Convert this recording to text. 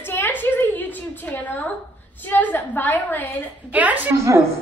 Dance, she has a YouTube channel. She does violin. And she's